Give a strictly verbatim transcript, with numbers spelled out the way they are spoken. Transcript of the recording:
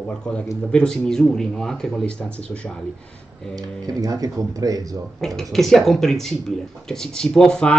Qualcosa che davvero si misuri, no? Anche con le istanze sociali. Eh, che venga anche compreso. Eh, che sia comprensibile, cioè si, si può fare.